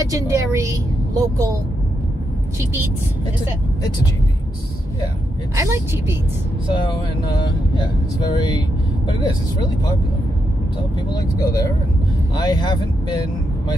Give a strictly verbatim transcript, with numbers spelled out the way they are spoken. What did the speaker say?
Legendary local Cheap Eats. Is It's a, it? It's a cheap eats. Yeah. It's, I like Cheap Eats. So, and uh, yeah, it's very, but it is, it's really popular. So people like to go there, and I haven't been myself.